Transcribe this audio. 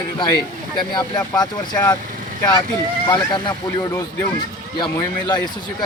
येत आहे. त्यांनी आपल्या 5 वर्षाच्या आतील बालकांना पोलिओ डोस देऊन या मोहिमेला यशस्वी.